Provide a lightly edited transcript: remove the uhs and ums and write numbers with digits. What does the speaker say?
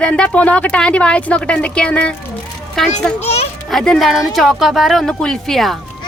എന്താ നോക്കട്ടെ, ആന്റി വായിച്ചു നോക്കട്ടെ എന്തൊക്കെയാന്ന് കാണിച്ചത്. അതെന്താണ്? ഒന്ന് ചോക്കോബാറോ ഒന്ന് കുൽഫിയാ?